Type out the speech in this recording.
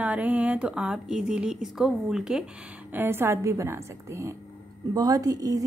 रहे हैं तो आप इजीली इसको वूल के साथ भी बना सकते हैं। बहुत ही इजी।